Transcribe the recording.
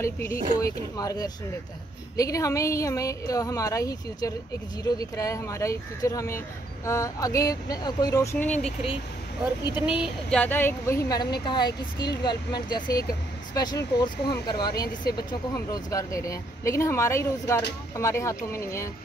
वाली पीढ़ी को एक मार्गदर्शन देता है। लेकिन हमें हमारा ही फ्यूचर एक ज़ीरो दिख रहा है, हमारा ही फ्यूचर हमें आगे कोई रोशनी नहीं दिख रही। और इतनी ज़्यादा एक वही मैडम ने कहा है कि स्किल डेवलपमेंट जैसे एक स्पेशल कोर्स को हम करवा रहे हैं जिससे बच्चों को हम रोज़गार दे रहे हैं, लेकिन हमारा ही रोज़गार हमारे हाथों में नहीं है।